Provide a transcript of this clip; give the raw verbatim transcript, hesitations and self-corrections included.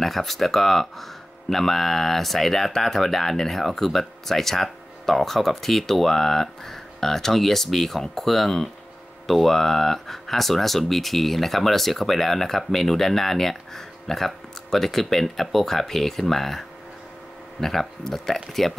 นะครับ แล้วก็ นำมาใส่ Data ธรรมดาเนี่ยนะครับก็คือมาใส่ชาร์จต่อเข้ากับที่ตัว ช่อง ยู เอส บี ของเครื่อง ตัว ห้าศูนย์ห้าศูนย์ บี ที นะครับ เมื่อเราเสียบเข้าไปแล้วนะครับ เมนูด้านหน้าเนี่ย นะครับ ก็จะขึ้นเป็น Apple CarPlay ขึ้นมานะครับเราแตะที่ Apple